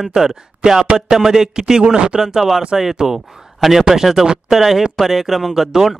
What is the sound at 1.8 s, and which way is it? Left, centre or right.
Speech, right.